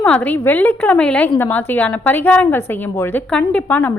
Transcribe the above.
மாதிரி வெள்ளிக்கிழமையில இந்த மாதிரியான பரிகாரங்கள் செய்யும் பொழுது கண்டிப்பாக.